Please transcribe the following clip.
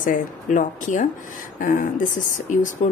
A lock here. This is useful.